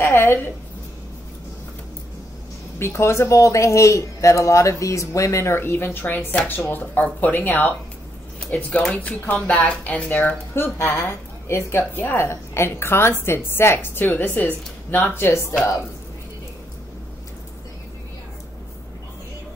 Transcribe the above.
Said, because of all the hate that a lot of these women or even transsexuals are putting out, it's going to come back and their hoo-ha is yeah, and constant sex too. This is not just